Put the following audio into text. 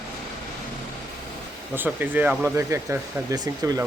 দর্শক, এই যে আপনাদেরকে একটা ড্রেসিং টেবিল।